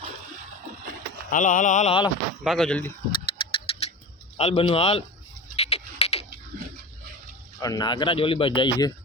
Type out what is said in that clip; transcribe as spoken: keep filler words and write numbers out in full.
હાલો હાલો હાલો હાલો, ભાગો જલ્દી. હાલ બનુ હાલ. નાગરાજ ઓલી બાજુ જાય છે.